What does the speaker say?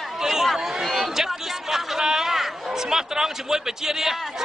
គឺចិត្តគឺស្មោះត្រង់ ស្មោះត្រង់ជាមួយប្រជារាស្ត្រ។